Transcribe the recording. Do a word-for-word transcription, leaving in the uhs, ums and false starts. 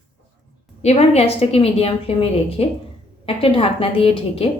এবার গ্যাসটাকে মিডিয়াম ফ্লেমে রেখে একটা ঢাকনা দিয়ে ঢেকে।